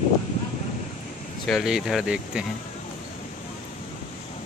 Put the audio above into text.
चलिए इधर देखते हैं।